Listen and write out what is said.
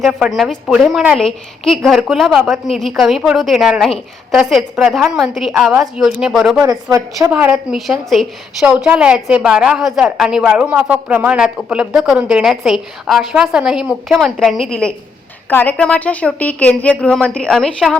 फडणवीस पुढे म्हणाले की घरकुलाबाबत निधी कमी पडू देणार नाही. तसेच प्रधानमंत्री आवास योजनेबरोबरच स्वच्छ भारत मिशनचे शौचालयाचे 12,000 आणि वाळू माफक प्रमाणात उपलब्ध करून देण्याचे आश्वासनही मुख्यमंत्र्यांनी दिले. कार्यक्रमाच्या शेवटी केंद्रीय गृहमंत्री अमित शहा.